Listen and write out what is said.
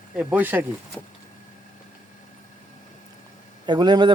এই বৈশাখী, এগুলির মধ্যে।